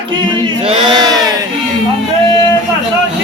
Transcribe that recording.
की जय. अंबे माता.